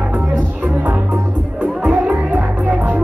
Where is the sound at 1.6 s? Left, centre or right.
Right.